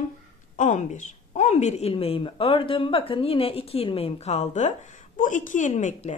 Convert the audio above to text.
11. 11 ilmeğimi ördüm. Bakın yine 2 ilmeğim kaldı. Bu 2 ilmekle.